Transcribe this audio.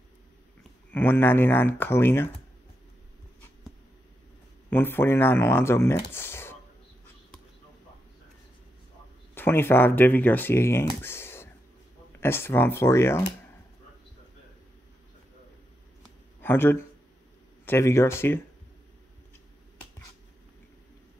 199 Kalina. 149 Alonso Mets. 25 Deivi Garcia Yanks. Estevan Florial. 100 Deivi Garcia.